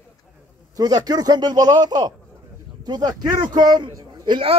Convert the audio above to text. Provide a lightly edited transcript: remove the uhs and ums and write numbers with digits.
تذكركم بالبلاطة، تذكركم الآن.